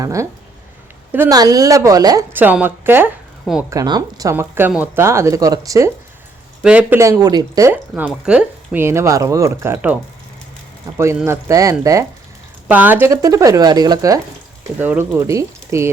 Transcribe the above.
ഇത് നല്ല പോലെ ചുമക്ക മൂക്കണം. ചുമക്ക മൂത്ത അതിൽ കുറച്ച് വേപ്പിലയും കൂടി ഇട്ട് നമുക്ക് മീൻ വറവ് കൊടുക്കാം കേട്ടോ. അപ്പോൾ ഇന്നത്തെ എന്റെ പാചകത്തിന്റെ പരിപാടികളൊക്കെ ഇതോടുകൂടി തീ.